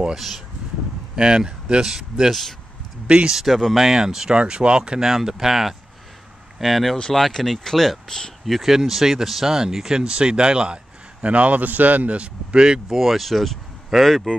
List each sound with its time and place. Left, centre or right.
1.1 s speech: centre
12.9 s speech: centre